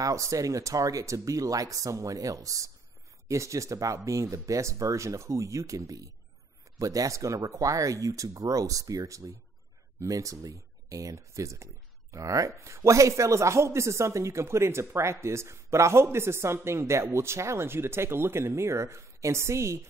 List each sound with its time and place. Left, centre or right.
0.0 s speech: right